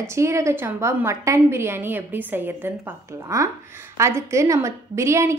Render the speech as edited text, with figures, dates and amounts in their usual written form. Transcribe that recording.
சீரக சம்பா மட்டன் பிரியாணி எப்படி செய்யறதுன்னு பார்க்கலாம். அதுக்கு நம்ம பிரியாணிக்கு